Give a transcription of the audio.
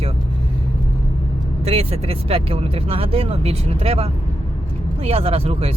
30-35 км на годину, більше не треба. Ну, я зараз рухаюсь.